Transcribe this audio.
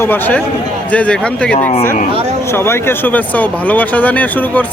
প্রবাসে যে যেখান থেকে দেখছেন সবাইকে শুভেচ্ছা ও ভালোবাসা জানিয়ে শুরু করছি।